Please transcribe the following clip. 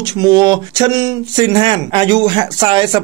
ឈ្មោះឈិនស៊ីនហានអាយុ